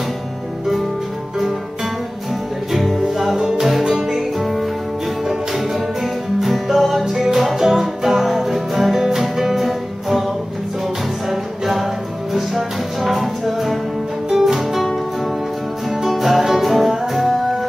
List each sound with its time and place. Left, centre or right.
2.7 s music: centre
4.4 s music: centre
5.2 s music: centre
11.2 s music: centre
15.9 s music: centre